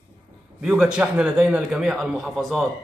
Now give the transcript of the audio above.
بيوجد شحن لدينا لجميع المحافظات.